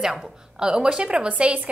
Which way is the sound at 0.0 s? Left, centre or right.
Centre.